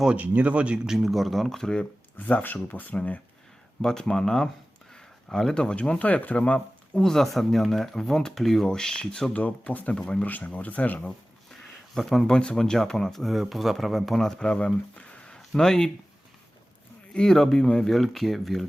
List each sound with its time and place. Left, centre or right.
0.1 s speech: right
0.9 s speech: centre
2.1 s speech: left
3.8 s speech: centre
7.0 s speech: centre
9.3 s speech: left
10.2 s speech: left
11.6 s a sound: centre
12.3 s speech: centre
15.4 s speech: centre
17.2 s speech: centre